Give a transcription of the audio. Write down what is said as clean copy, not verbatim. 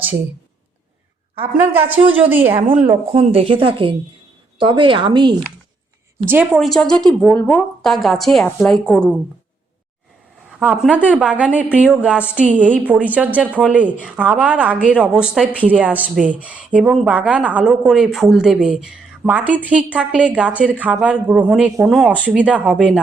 আপনার গাছেও যদি এমন লক্ষণ দেখে থাকেন, তবে আমি যে পরিচর্যাটি বলবো তা গাছে অ্যাপ্লাই করুন। আপনাদের বাগানের প্রিয় গাছটি এই পরিচর্যার ফলে আবার আগের অবস্থায় ফিরে আসবে এবং বাগান আলো করে ফুল দেবে। মাটি ঠিক থাকলে গাছের খাবার গ্রহণে কোনো অসুবিধা হবে না।